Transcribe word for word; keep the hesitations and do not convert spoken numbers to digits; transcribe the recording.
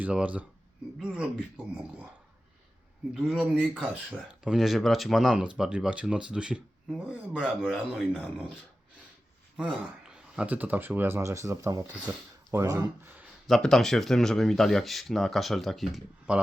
Za bardzo. Dużo mi pomogło. Dużo mniej kaszle. Powinieneś je brać chyba na noc bardziej, bo jak cię w nocy dusi. No ja brałem rano i na noc. A, A ty to tam się wuja znasz, ja się zapytam w aptece. Powiem, że... Zapytam się w tym, żeby mi dali jakiś na kaszel taki.